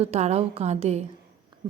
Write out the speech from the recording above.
তারাও কাঁদে।